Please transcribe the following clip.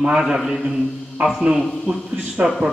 महाजहरूले जुन आफ्नो उत्कृष्ट।